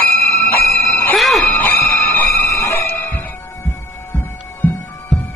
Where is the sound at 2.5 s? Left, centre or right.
Left.